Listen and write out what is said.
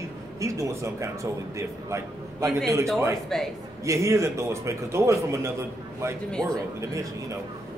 He's doing something kind of totally different. Like he's in Thor's space. Yeah, he is in Thor's space because Thor is from another like world, dimension, you know.